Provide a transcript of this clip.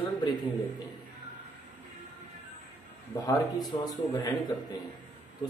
Breathing लेते हैं, बाहर की श्वास को ग्रहण करते हैं, तो।